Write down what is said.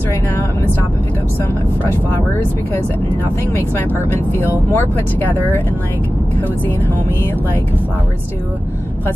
Right now, I'm gonna stop and pick up some fresh flowers because nothing makes my apartment feel more put together and like cozy and homey like flowers do. Plus,